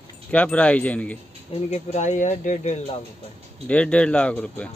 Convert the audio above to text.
क्या प्राइस है इनकी? इनके प्राइस है 1.5-1.5 लाख रुपए। 1.5-1.5 लाख रुपए।